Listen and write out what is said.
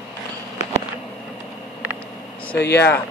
So yeah.